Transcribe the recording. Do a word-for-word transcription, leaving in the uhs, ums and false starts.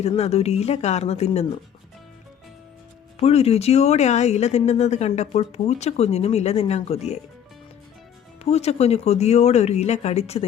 ഇരുന്ന് അതൊരു ഇല കാർന്ന് തിന്നുന്നു. പുഴു രുചിയോടെ ആ ഇല തിന്നുന്നത് കണ്ടപ്പോൾ പൂച്ചക്കുഞ്ഞിനും ഇല തിന്നാൻ കൊതിയായി. പൂച്ചക്കുഞ്ഞ് കൊതിയോടെ ഒരു ഇല കടിച്ച്.